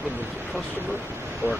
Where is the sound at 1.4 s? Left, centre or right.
Right.